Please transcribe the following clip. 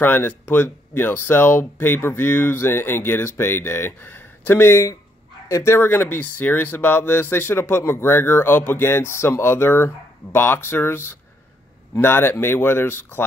Trying to put, you know, sell pay-per-views and get his payday. To me, if they were going to be serious about this, they should have put McGregor up against some other boxers, not at Mayweather's